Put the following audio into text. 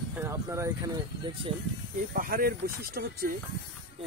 হ্যাঁ, আপনারা এখানে দেখছেন এই পাহাড়ের বৈশিষ্ট্য হচ্ছে।